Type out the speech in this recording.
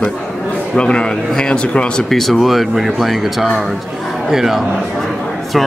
But rubbing our hands across a piece of wood when you're playing guitar, you know, throwing.